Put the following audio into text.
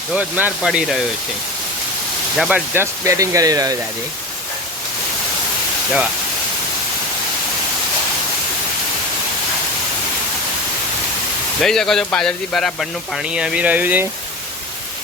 ધોધમાર પડી રહ્યો છે. જબરજસ્ત બેટિંગ કરી રહ્યો છે આજે. જવા જોઈ શકો છો, પાછળથી બરાબરનું પાણી આવી રહ્યું છે.